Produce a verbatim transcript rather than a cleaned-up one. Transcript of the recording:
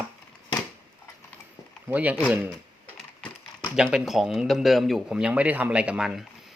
ว่าอย่างอื่น ยังเป็นของเดิมๆอยู่ ผมยังไม่ได้ทำอะไรกับมัน